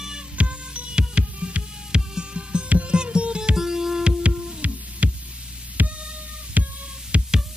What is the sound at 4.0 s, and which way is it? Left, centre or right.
Music, right.